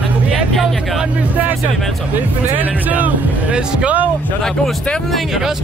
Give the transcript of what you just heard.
Vi er ankommet til Brøndby Stadion. Det er finaletid. Let's go. Der er god stemning, ikke også?